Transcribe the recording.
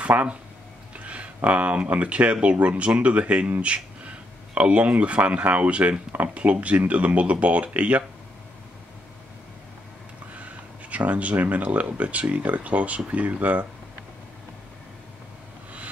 Fan, and the cable runs under the hinge along the fan housing and plugs into the motherboard here. Just try and zoom in a little bit so you get a closer view there.